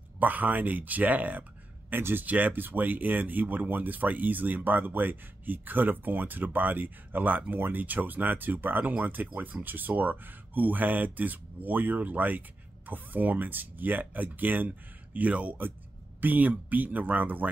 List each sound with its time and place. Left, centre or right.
0.2 s speech: right
1.9 s speech: right
2.2 s speech: right
15.1 s speech: right